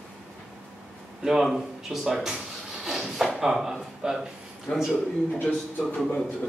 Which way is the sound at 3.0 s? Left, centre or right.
Centre.